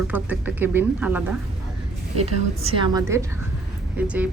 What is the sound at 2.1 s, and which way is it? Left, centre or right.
A woman's voice, centre.